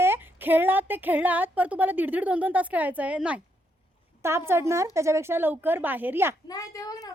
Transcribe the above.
खेळलात ते खेळलात, पर तुम्हाला दीड दीड दोन दोन तास खेळायचं आहे. नाही, ताप चढणार, त्याच्यापेक्षा लवकर बाहेर या. नाही, ते बघ ना.